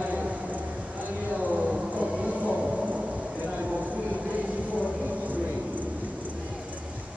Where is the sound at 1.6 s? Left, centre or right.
Centre.